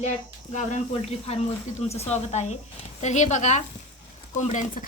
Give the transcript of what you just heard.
आपल्या गावरान पोल्ट्री फार्मवरती तुमचं स्वागत आहे. तर हे बघा कोंबड्यांचं.